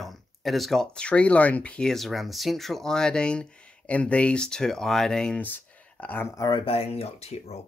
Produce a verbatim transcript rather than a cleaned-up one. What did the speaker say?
It has got three lone pairs around the central iodine, and these two iodines um, are obeying the octet rule.